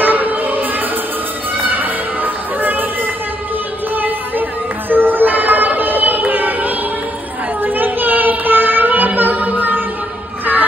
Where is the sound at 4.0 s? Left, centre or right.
Right.